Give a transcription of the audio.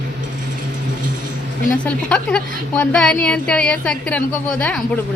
ಇನ್ನೊಂದು ಸ್ವಲ್ಪ ಹಾಕ. ಒಂದ ಹನಿ ಅಂತೇಳಿ ಏಸ್ ಹಾಕ್ತೀರ ಅನ್ಕೋಬೋದಾ? ಬಿಡು ಬಿಡು.